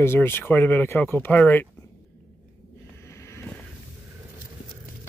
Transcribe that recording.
Because there's quite a bit of chalcopyrite.